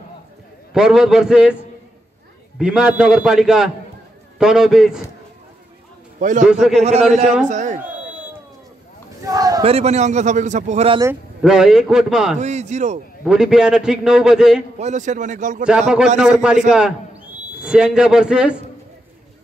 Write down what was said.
पर्वत versus भीमात नगरपालिका तनहुँ बीच दोस्रो खेल खेलाउनेछौँ। फेरि पनि अङ्क थपेको छ पोखराले। र एक कोटमा 2-0। भोलि बिहान ठिक 9 बजे पहिलो सेट भने गलकोट चापाकोट नगरपालिका स्याङ्जा भर्सेस।